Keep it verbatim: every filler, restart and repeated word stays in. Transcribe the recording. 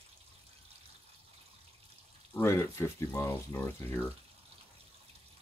Right at fifty miles north of here.